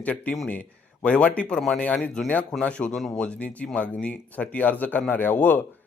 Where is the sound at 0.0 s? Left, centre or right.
Left.